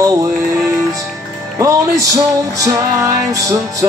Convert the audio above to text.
Always, only sometimes, sometimes.